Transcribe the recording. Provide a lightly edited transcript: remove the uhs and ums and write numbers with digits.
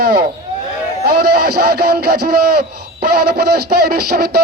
আমাদের আশা আকাঙ্ক্ষা ছিল প্রধান উপদেষ্টা এই বিশ্ববিদ্যালয়।